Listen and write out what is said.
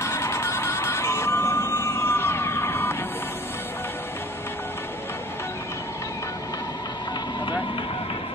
(no speech)